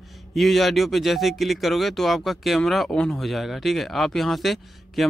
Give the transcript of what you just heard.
Use audio पे जैसे ही click करोगे तो आपका कैमरा ऑन हो जाएगा, ठीक है। आप यहाँ से कैमरा।